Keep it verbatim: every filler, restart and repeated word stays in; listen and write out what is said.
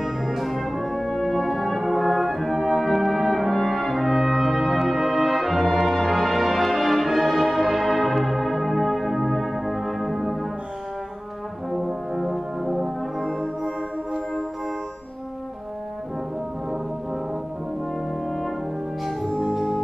(no speech)